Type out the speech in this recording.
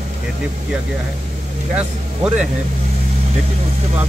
Airlift किया गया है। प्रयास हो रहे हैं, लेकिन उसके बावजूद।